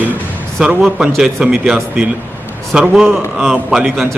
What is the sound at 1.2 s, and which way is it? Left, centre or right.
A man's voice, centre.